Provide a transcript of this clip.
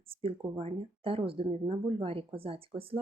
спілкування та роздумів на бульварі Козацької.